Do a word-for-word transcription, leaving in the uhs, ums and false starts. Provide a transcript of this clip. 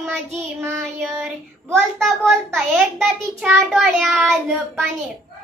माझी मायर. बोलता बोलता एकदा तिच्या डोळ्यात आलं पाणी.